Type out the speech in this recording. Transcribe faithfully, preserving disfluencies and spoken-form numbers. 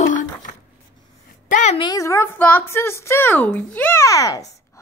That means we're foxes too! Yes!